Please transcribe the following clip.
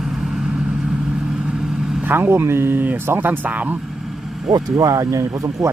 ถังอุ้มนี่2 ตัน 3โอ้ถือว่าใหญ่พอสมควร